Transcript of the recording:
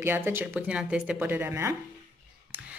Piață, cel puțin asta este părerea mea.